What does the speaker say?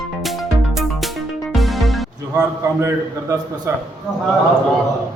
Johar comrade Gardas Prasad.